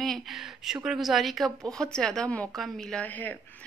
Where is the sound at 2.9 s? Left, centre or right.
Left.